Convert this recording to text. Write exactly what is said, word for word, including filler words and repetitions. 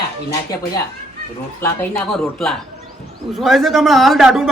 એના કે પછી રોટલા કઈ નાખો રોટલા. તું જોય છે કે હમણાં હાલ દાઢું.